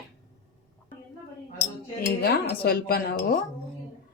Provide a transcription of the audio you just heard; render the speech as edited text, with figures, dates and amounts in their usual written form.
ಈಗ ಸ್ವಲ್ಪ ನಾವು.